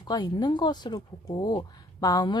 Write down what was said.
있는 것으로 보고 마음을